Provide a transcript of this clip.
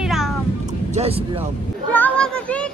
Ram. Jai Shri Ram. क्या हुआ सचिन?